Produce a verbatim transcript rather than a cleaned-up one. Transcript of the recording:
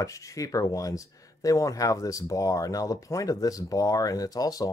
Much cheaper ones, they won't have this bar. Now the point of this bar, and it's also